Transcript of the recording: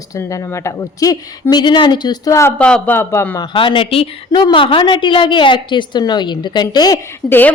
వస్తుందన్నమాట. వచ్చి మిథునాన్ని చూస్తూ అబ్బా అబ్బా అబ్బా మహానటి, నువ్వు మహానటిలాగే యాక్ట్ చేస్తున్నావు. ఎందుకంటే దేవ